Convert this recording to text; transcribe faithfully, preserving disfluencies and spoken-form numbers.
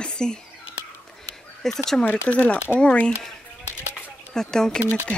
Así. Esta chamarrita es de la Ori. La tengo que meter.